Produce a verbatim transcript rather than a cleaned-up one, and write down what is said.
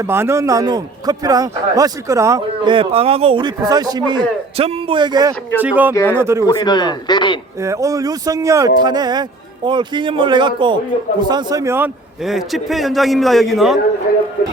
많은 나눔 커피랑 마실 거랑 예, 빵하고 우리 부산 시민 전부에게 지금 나눠드리고 있습니다. 내린 예, 오늘 윤석열 탄핵 오늘 기념을 해갖고 부산 서면 예, 집회 현장입니다. 여기는.